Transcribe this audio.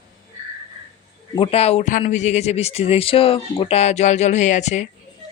গোটা উঠান ভিজে গেছে বৃষ্টি, দেখছো? গোটা জল জল হয়ে আছে।